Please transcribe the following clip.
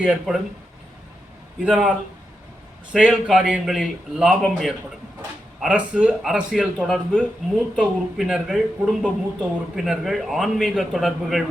ஏற்படும். இதனால் செயல் காரியங்களில் லாபம் ஏற்படும். அரசு அரசியல் தொடர்பு, மூத்த உறுப்பினர்கள், குடும்ப மூத்த உறுப்பினர்கள், ஆன்மீக தொடர்புகள்.